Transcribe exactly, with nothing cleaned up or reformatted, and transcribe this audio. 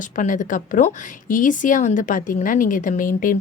பண்ணதுக்கப்புறம் ஈஸியாக வந்து பார்த்திங்கன்னா நீங்கள் இதை மெயின்டைன்.